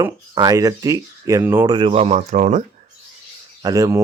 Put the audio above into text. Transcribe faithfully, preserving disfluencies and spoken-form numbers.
ആയിരത്തി എണ്ണൂറ് രൂപ മാത്രമാണ്. അത്.